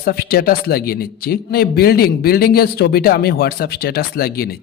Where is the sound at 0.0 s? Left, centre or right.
Left.